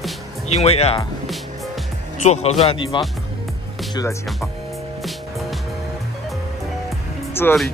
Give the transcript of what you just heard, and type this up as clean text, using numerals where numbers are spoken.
因为啊，做核酸的地方就在前方，这里。